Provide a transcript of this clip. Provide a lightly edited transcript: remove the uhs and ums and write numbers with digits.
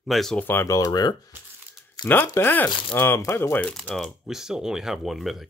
Nice little $5 rare. Not bad. By the way, we still only have one mythic.